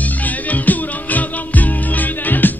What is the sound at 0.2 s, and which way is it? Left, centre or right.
Music, left.